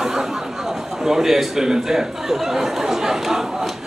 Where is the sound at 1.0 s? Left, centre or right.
Centre.